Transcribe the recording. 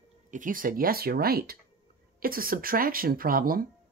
If you said yes, you're right. It's a subtraction problem.